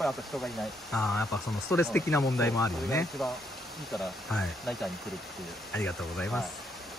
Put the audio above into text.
あと人がいない。ああ、やっぱそのストレス的な問題もあるよね。それが一番いいから、ナイターに来るっていう。ありがとうございます。